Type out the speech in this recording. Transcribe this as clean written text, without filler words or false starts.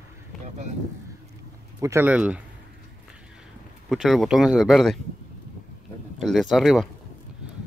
Púchale el botón ese del verde. El de está arriba.